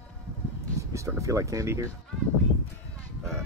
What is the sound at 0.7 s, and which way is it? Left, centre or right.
Speech, right.